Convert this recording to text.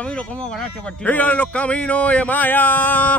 Camilo, ¿cómo ganaste este partido? Mira los caminos, Yemaya.